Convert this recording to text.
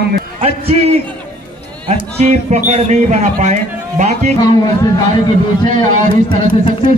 अच्छी अच्छी पकड़ नहीं बना पाए। बाकी गांव वर्सेस दारी के बीच है और इस तरह से सक्सेस।